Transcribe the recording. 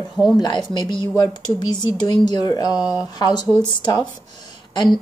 Home life. Maybe you are too busy doing your household stuff and